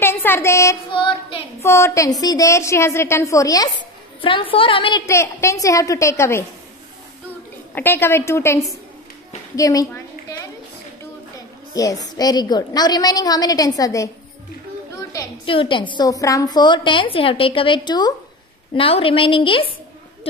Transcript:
Tens are there? 4 tens. 4 tens. See there, she has written 4. Yes. From 4, how many tens you have to take away? 2 tens. Take away 2 tens. Give me. 1 tens, 2 tens. Yes, very good. Now remaining how many tens are there? 2 tens. 2 tens. So from 4 tens you have take away 2. Now remaining is